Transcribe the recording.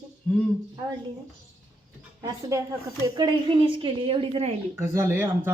आवडली ना? असू द्या, कढई फिनिश केली, एवढीच राहिली. कसं झालंय आमचा.